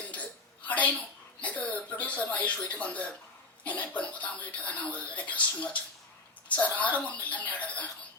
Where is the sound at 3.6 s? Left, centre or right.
Centre.